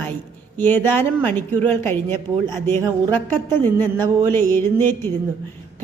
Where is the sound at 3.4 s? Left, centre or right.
Centre.